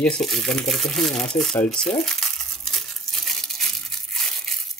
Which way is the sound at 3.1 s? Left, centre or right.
Centre.